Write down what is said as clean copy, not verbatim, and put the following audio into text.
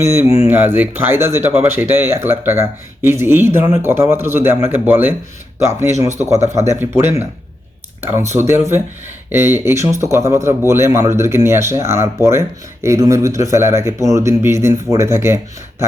যে ফায়দা যেটা পাবা সেটাই 1 লাখ টাকা। এই যে এই ধরনের কথাবার্তা যদি আপনাকে বলে, তো আপনি এই সমস্ত কথার ফাঁদে আপনি পড়েন না। কারণ সৌদি আরবে এই সমস্ত কথাবার্তা বলে মানুষদেরকে নিয়ে আসে, আনার পরে এই রুমের ভিতরে ফেলায় রাখে, 15 দিন 20 দিন পড়ে থাকে।